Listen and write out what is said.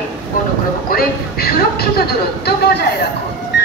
অনুগ্রহ করে সুরক্ষিত দূরত্ব বজায় রাখুন।